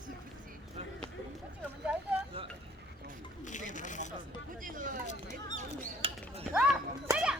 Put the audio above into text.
구찌가 뭔지 알지?